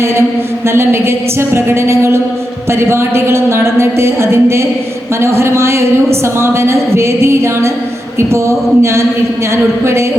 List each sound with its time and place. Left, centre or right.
0.7 s a woman's voice: right